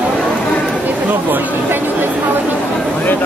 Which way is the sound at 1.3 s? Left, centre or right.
Right.